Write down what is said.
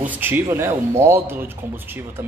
Combustível, né? O módulo de combustível também.